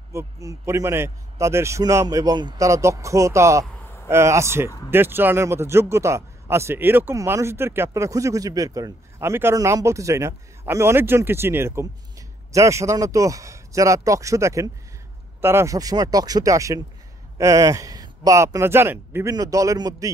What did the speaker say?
পরিমাণে তাদের সুনাম এবং তারা দক্ষতা আছে, দেশ চালানোর মতো যোগ্যতা আছে। এরকম মানুষদেরকে আপনারা খুঁজে খুঁজে বের করেন। আমি কারো নাম বলতে চাই না, আমি অনেকজনকে চিনি এরকম, যারা সাধারণত যারা টকশো দেখেন তারা সবসময় টকশোতে আসেন, বা আপনারা জানেন বিভিন্ন দলের মধ্যেই।